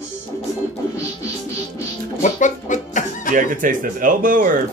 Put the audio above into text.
What? Do you like the taste of elbow or